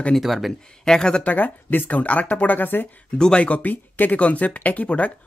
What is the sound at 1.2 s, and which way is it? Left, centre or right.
Speech, left.